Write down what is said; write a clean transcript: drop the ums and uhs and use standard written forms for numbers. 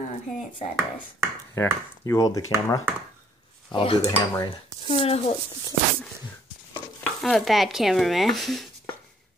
I'm hitting it sideways. Here, you hold the camera. I'll do the hammering. I'm gonna hold the camera. I'm a bad cameraman.